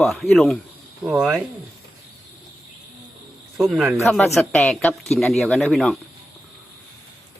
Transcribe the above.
บ่อีหลง โอ้ย ซุ่มนั่นแหละ คำว่าสแต็กกับกินอันเดียวกันเด้อพี่น้อง